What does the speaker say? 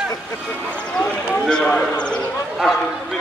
Nummer 28.